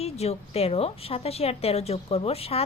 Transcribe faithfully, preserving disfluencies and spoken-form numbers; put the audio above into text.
যোগ তেরো, সাতাশি আর তেরো যোগ করব, সাত।